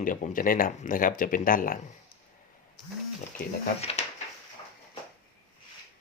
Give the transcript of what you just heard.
เดี๋ยวผมจะแนะนำนะครับ จะเป็นด้านหลัง โอเคนะครับ